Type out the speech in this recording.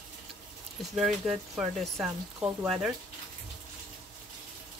It's very good for this cold weather.